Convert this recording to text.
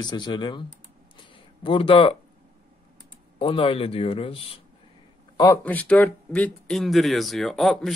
Seçelim. Burada onayla diyoruz. 64 bit indir yazıyor. 60.